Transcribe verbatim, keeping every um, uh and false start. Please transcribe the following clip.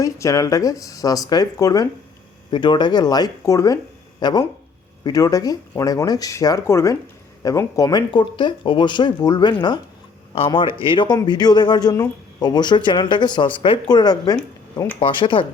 চ্যানেলটাকে সাবস্ক্রাইব করবেন, ভিডিওটাকে লাইক করবেন এবং ভিডিওটাকে অনেক অনেক শেয়ার করবেন এবং কমেন্ট করতে অবশ্যই ভুলবেন না। আমার এইরকম ভিডিও দেখার জন্য অবশ্যই চ্যানেলটাকে সাবস্ক্রাইব করে রাখবেন এবং পাশে থাকবেন।